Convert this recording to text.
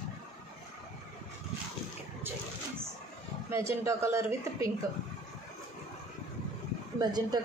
Magenta colour with pink, magenta.